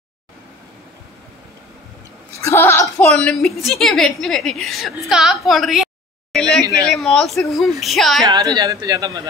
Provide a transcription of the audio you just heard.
उसका आँख फोड़ने में है बेटी मेरी, उसका आँख फोड़ रही है। अकेले अकेले मॉल से घूम के आए। चार हो जाते तो ज्यादा मजा।